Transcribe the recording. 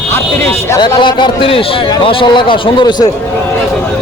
1,38,000। মাশাআল্লাহ, সুন্দর হয়েছে।